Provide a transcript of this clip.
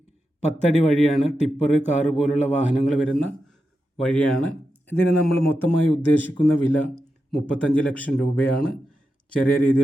10 അടി വഴിയാണ്. Tipper, car പോലുള്ള വാഹനങ്ങൾ വരുന്ന വഴിയാണ്. ഇതിന് നമ്മൾ മൊത്തമായി ഉദ്ദേശിക്കുന്ന വില 35 ലക്ഷം രൂപയാണ്. ചെറിയ രീതിയിൽ.